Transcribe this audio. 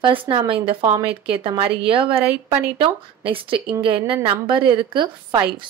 First நாம இந்த ஃபார்மேட்க்கு ஏற்ற மாதிரி இயர்வை ரைட் பண்ணிட்டோம். நெக்ஸ்ட் இங்கே என்ன நம்பர் இருக்குது? 5.